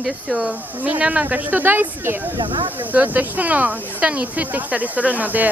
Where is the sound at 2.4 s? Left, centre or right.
Right.